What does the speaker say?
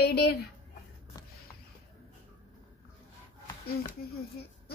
ಇಡೀ.